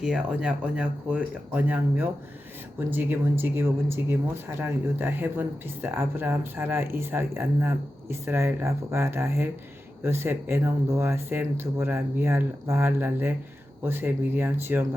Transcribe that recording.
언약, 언약호, 언약묘, 문지기, 문지기모, 문지기모, 사랑, 유다, heaven, peace, 아브라함, 사라, 이삭, 안나, 이스라엘, 라브가, 라헬, 요셉, 에녹, 노아, 셈, 드보라, 마할랄렐, 모세, 미리암, 주영과.